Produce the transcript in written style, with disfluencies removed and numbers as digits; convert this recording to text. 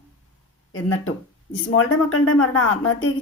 എന്നിട്ടും ജിസ്മോളുടെ മക്കളുടെ മരണം ആത്മഹത്യയാക്കി.